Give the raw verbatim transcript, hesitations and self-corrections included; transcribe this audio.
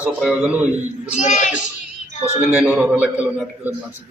ಪ್ರಯೋಗನೂ ಈ ಇದ್ರ ಮೇಲೆ ಆಗಿತ್ತು. ಬಸವಲಿಂಗಯ್ಯನವರು ಅವರೆಲ್ಲ ಕೆಲವು ನಾಟಕಗಳನ್ನು ಮಾಡಿಸಿದ್ರು.